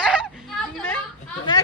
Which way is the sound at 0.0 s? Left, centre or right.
Centre.